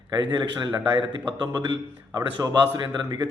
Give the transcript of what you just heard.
കഴിഞ്ഞ ഇലക്ഷനിൽ 2019 അവിടെ ശോഭാ സുരേന്ദ്രൻ മികച്ച